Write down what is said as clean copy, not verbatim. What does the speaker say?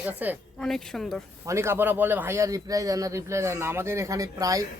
ঠিক আছে, অনেক সুন্দর। অনেক আবারও বলে ভাইয়া রিপ্লাই দেন না, রিপ্লাই দেন না। আমাদের এখানে প্রায়